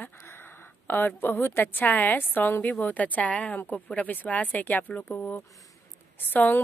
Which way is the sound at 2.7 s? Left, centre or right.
Left.